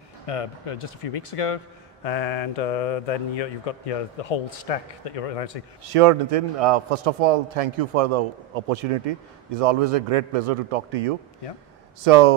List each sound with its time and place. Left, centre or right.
0.3 s speech: left
2.0 s speech: left
5.9 s a man's voice: right